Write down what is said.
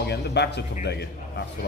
Olganda barcha turdagi mahsulot.